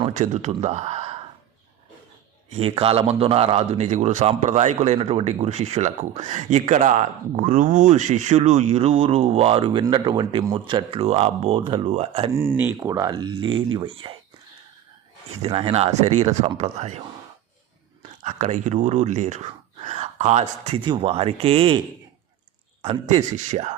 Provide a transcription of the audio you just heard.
చెందుతుందా? ఏ కాలమందున రాదు నిజ గురు సాంప్రదాయకులైనటువంటి గురు శిష్యులకు. ఇక్కడ గురువు శిష్యులు ఇరువురు వారు విన్నటువంటి ముచ్చట్లు, ఆ బోధలు అన్నీ కూడా లేనివయ్యాయి. ఇది నాయన ఆ శరీర సంప్రదాయం. అక్కడ ఇరువురు లేరు. ఆ స్థితి వారికే అంతే శిష్య.